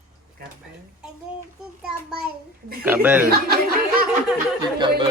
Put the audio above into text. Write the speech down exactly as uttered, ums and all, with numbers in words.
Kabel. Kabel.